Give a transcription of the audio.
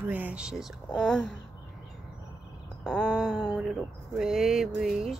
Precious. Oh, oh, little baby.